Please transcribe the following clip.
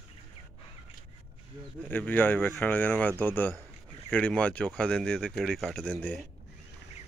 ایہہ وی اج ویکھن لگے نا بئی ددھ کیہڑی مجھ چوکھا دیندی اے تے کیہڑی گھٹ دیندی اے۔